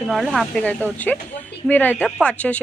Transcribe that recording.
వాళ్ళు హ్యాపీగా అయితే వచ్చి మీరైతే పర్చేస్.